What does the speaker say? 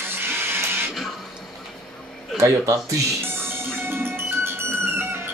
깔렸다.